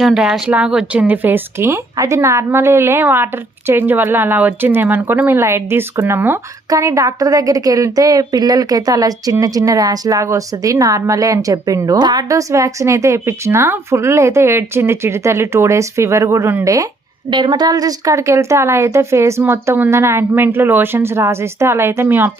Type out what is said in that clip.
Rash లాగా వచ్చింది face కి. అది నార్మలే, వాటర్ చేంజ్ వల్ల అలా వచ్చింది ఏమనుకుని మేము లైట్ తీసుకున్నాము. కానీ డాక్టర్ దగ్గరికి వెళ్తే పిల్లలకైతే అలా చిన్న చిన్న ర్యాష్ లాగా వస్తుంది, నార్మలే అని చెప్పిండు. Third dose vaccine అయితే వేయించిన, ఫుల్ అయితే ఏడ్చింది చిడితల్లి. 2 డేస్ ఫీవర్ కూడా ఉండే. డెర్మటాలజిస్ట్ కాడికి వెళ్తే అలా అయితే ఫేస్ మొత్తం ఉందని ఆయింట్మెంట్లు, లోషన్స్ రాసిస్తే అలా అయితే మేము.